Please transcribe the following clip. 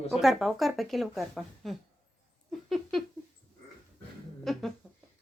உட்காருப்பா, உட்காருப்பா, கீழே உட்காருப்பா. ம்.